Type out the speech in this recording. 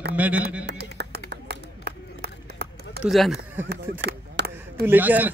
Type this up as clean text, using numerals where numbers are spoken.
Medal. तू जाना, तू लेके आना।